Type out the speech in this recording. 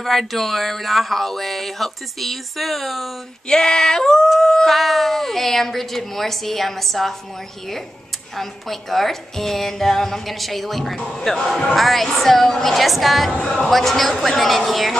Our dorm and our hallway. Hope to see you soon. Yeah, woo! Bye. Hey, I'm Bridget Morsey. I'm a sophomore here. I'm a point guard, and I'm going to show you the weight room. Go. All right, so we just got a bunch of new equipment in here.